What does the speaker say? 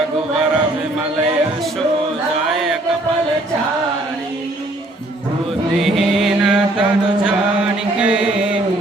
रघुवर विमल यशो जायक फल चारि। बुद्धिहीन तनु जानिके।